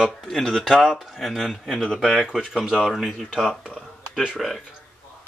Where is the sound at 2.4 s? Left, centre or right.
Centre.